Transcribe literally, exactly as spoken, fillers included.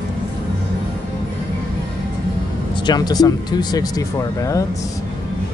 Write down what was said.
Let's jump to some two sixty-four bets.